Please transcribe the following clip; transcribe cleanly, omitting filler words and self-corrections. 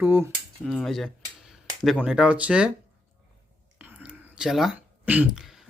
এই যে দেখুন, এটা হচ্ছে চেলা।